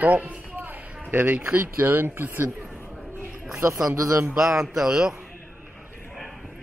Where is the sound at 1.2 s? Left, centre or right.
Right.